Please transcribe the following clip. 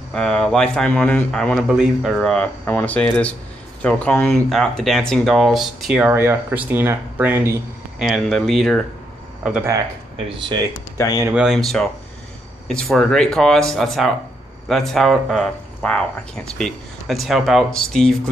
Lifetime on it, I want to believe, or I want to say it is. So calling out the Dancing Dolls, Tiaria, Christina, Brandy, and the leader of the pack, as you say, Diana Williams. So it's for a great cause. Wow, I can't speak. Let's help out Steve.